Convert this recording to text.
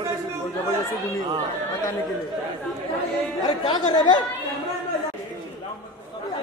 जबरदस्ती घूमी बताने के लिए। अरे क्या कर रहे हैं?